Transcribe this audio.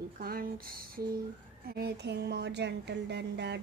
You can't see anything more gentle than that.